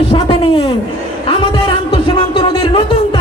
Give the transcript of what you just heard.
সাথে নিয়ে আমাদের আন্তঃসীমান্ত নদীর নতুন।